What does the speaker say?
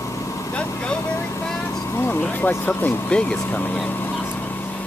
Doesn't go very fast. Oh, it looks like something big is coming in.